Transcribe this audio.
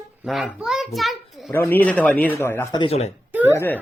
না, ওটা নিয়ে যেতে হয়, নিয়ে যেতে হয়, রাস্তা দিয়ে চলে, ঠিক আছে?